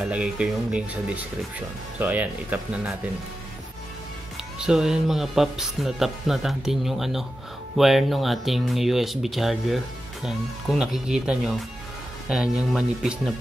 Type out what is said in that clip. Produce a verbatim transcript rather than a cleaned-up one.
Lalagay ko yung link sa description. So ayan, itap na natin. So ayan mga paps, natap na natin yung ano, wire ng ating U S B charger. Ayan, kung nakikita nyo, ayan yung manipis na